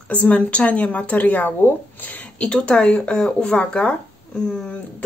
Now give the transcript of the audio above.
Zmęczenie materiału. I tutaj uwaga,